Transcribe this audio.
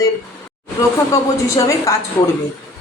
রক্ষা কবচ হিসাবে কাজ করবে।